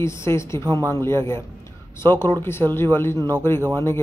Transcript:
से इस्तीफा मांग लिया गया। 100 करोड़ की सैलरी वाली नौकरी गंवाने के।